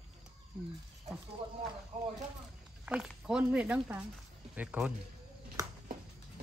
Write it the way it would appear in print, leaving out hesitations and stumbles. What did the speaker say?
អូយកូនវាដឹងប៉ា វាកូន។